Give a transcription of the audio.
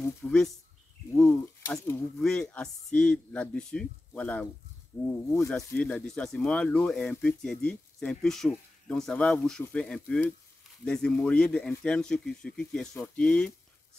Vous pouvez asseoir là-dessus. Voilà, vous vous asseyez là-dessus. À ce moment, l'eau est un peu tiède, c'est un peu chaud. Donc ça va vous chauffer un peu. Les hémorroïdes internes, ce qui est sorti.